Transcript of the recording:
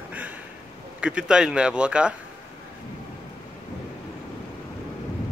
Капитальные облака.